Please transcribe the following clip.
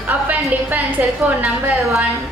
Up and depend cellphone number 1.